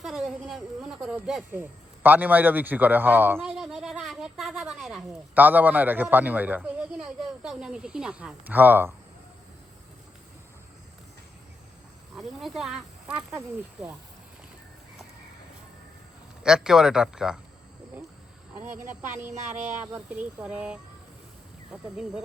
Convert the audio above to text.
করে সেখানে মনে করো বেচে। পানি মাইরা বিক্রি করে, হ্যাঁ। মাইরা মাইরা রাখে, তাজা বানায় রাখে। তাজা বানায় রাখে পানি মাইরা। সেখানে ওই যে টাউনে আমি কিনা খায়। হ্যাঁ। আর এখানে তো টাটকা জিনিসটা। একেবারে টাটকা। আর এখানে পানি মারে, আবার ফ্রি করে কতদিন ধরে।